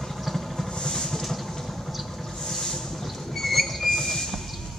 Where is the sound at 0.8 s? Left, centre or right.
Centre.